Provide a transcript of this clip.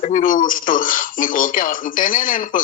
మీరు మీకు ఓకే అంటేనే నేను.